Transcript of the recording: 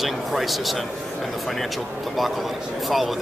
Crisis and the financial debacle that followed.